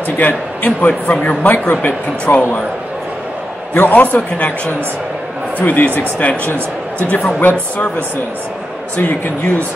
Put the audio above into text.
To get input from your micro:bit controller. There are also connections through these extensions to different web services, so you can use